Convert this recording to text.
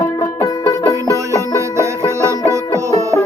দুই নয়নে দেখলাম কত।